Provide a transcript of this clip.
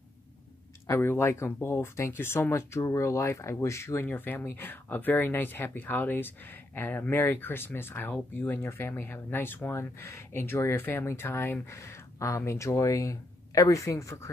I really like them both. Thank you so much, Drew Real Life. I wish you and your family a very nice, happy holidays and a Merry Christmas. I hope you and your family have a nice one. Enjoy your family time. Enjoy everything for Christmas.